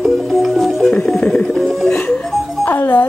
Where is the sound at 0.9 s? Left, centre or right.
Centre.